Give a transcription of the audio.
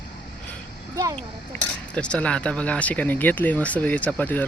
द्या मला चल. तर चला, आता बघा, आशिकाने घेतले मस्तपैकी चपाती.